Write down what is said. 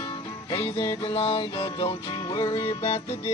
Hey there, Delilah, don't you worry about the